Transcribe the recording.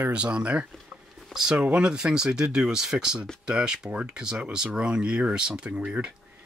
On there. So one of the things they did do was fix the dashboard, because that was the wrong year or something weird.